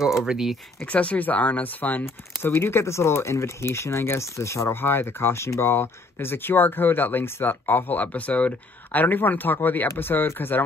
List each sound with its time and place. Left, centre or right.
0.0 s speech: centre
0.8 s speech: centre